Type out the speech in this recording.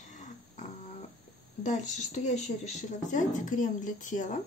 Дальше, что я еще решила взять? Крем для тела.